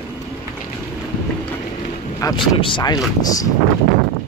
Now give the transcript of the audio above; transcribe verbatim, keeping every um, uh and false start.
Absolute silence.